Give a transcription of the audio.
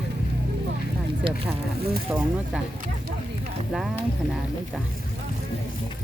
ร้านเสื้อผ้ามือสองเนาะจ้ะ หลายขนาดเลยจ้ะ